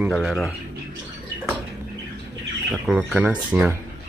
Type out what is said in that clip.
Galera, ó. Tá colocando assim, ó.